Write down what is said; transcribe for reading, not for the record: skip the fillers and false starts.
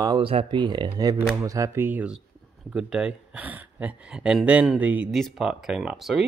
I was happy, everyone was happy, it was a good day. And then this part came up. So